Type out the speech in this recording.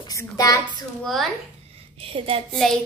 That's one. That's like.